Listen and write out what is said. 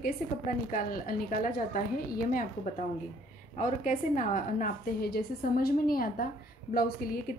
कैसे कपड़ा निकाला जाता है ये मैं आपको बताऊंगी और कैसे नापते हैं। जैसे समझ में नहीं आता ब्लाउज़ के लिए।